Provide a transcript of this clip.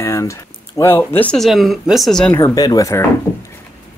And, well, this is in her bed with her.